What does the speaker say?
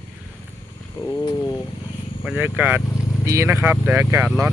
โอ้ บรรยากาศดีนะครับ แต่อากาศร้อน